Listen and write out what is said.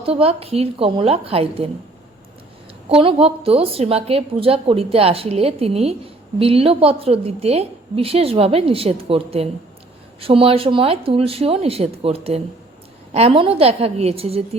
অথবা ক্ষীর কমলা খাইতেন। কোনো ভক্ত শ্রীমাকে পূজা করিতে আসিলে তিনি বিল্বপত্র দিতে বিশেষভাবে নিষেধ করতেন। সময় সময় তুলসীও নিষেধ করতেন। এমনও দেখা গিয়েছে যে।